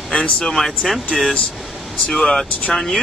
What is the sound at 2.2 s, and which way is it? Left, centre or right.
Speech, centre.